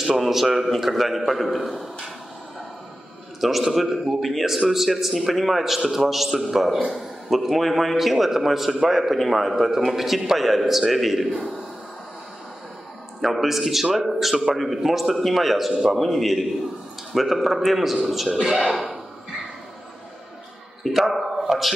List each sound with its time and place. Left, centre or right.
0.0 s a man's voice: centre
3.3 s a man's voice: centre
13.2 s a man's voice: centre
20.8 s a man's voice: centre